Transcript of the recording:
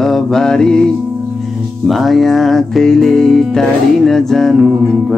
बारी, माया कहिल्यै टाढी नजानु।